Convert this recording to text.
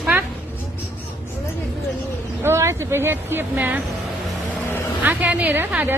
ปะ เออไอจะไปเฮ็ดคลิปแหม่ อ่ะแค่นี้นะคะเดี๋ยว